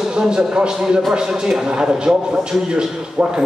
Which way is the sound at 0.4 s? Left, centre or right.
Centre.